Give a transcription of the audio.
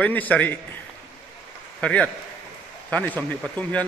Ni 7 thla 8 2023 hian.